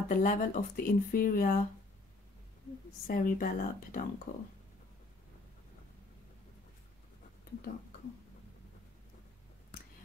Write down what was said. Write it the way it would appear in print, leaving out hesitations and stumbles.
At the level of the inferior cerebellar peduncle.